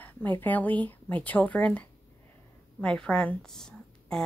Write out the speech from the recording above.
My family, my children, my friends,